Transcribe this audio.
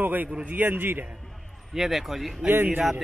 हो गई गुरुजी, ये अंजीर है। ये देखो जी, ये अंजीर आप।